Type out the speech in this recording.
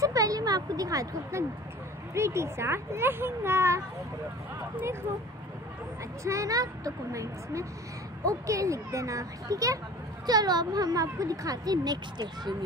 सबसे पहले मैं आपको दिखाती हूँ अपना प्रीटी सा लहंगा। देखो अच्छा है ना, तो कमेंट्स में ओके लिख देना, ठीक है। चलो अब हम आपको दिखाते हैं नेक्स्ट स्टेशन।